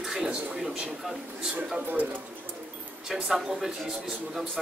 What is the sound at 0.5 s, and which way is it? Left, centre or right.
Speech, centre.